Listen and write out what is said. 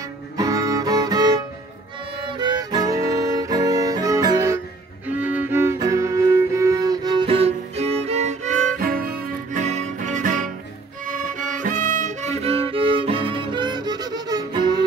(no speech)